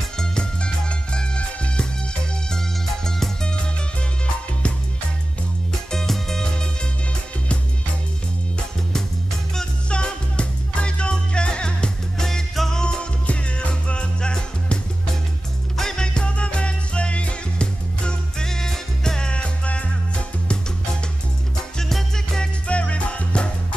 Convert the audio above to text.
But some, they don't care, they don't give a damn. They make other men slaves to fit their plans. Genetic experiment.